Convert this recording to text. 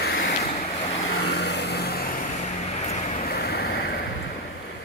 (no speech)